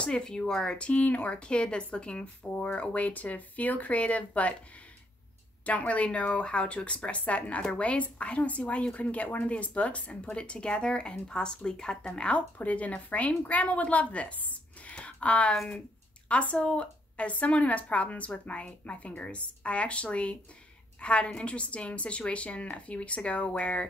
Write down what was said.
If you are a teen or a kid that's looking for a way to feel creative but don't really know how to express that in other ways, I don't see why you couldn't get one of these books and put it together and possibly cut them out, put it in a frame. Grandma would love this. Also, as someone who has problems with my fingers, I actually had an interesting situation a few weeks ago where